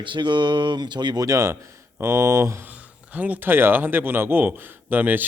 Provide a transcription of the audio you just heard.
지금 저기 뭐냐, 한국 타이어 한 대분하고 그다음에.